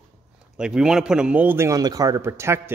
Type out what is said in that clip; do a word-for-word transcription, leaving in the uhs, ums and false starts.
Like, we wanna put a molding on the car to protect it.